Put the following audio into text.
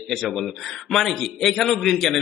এসে বলল। মানে কি, এখানেও গ্রিন ক্যান্ডেল।